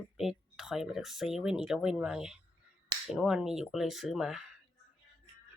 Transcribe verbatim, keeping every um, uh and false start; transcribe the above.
ไปถอยมาจากเซเว่นอีเลฟเว่นมาไง เห็นว่ามันมีอยู่ก็เลยซื้อมา